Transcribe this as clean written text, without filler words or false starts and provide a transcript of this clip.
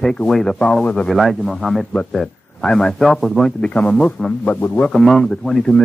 Take away the followers of Elijah Muhammad, but that I myself was going to become a Muslim, but would work among the 22 million.